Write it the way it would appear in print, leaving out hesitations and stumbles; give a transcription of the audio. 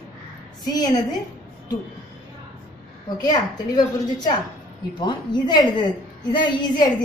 C என்னது? 2. ஓகேயா? தெளிவாக புரிஞ்சிச்சா? இப்போ இதை எழுது, இதை ஈஸியாக எழுதி.